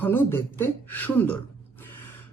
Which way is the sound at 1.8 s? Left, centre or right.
Centre.